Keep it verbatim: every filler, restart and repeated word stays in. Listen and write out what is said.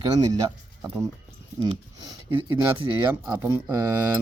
എടുക്കണമെന്നില്ല. അപ്പം ഉം, ഇത് ഇതിനകത്ത് ചെയ്യാം. അപ്പം.